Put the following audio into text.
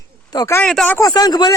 તો કાંઈ તો આખો સંઘ ભલે.